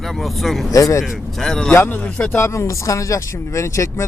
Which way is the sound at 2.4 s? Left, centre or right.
Left.